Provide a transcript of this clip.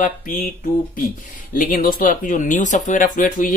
P2P। लेकिन दोस्तों आपकी जो new software update हुई।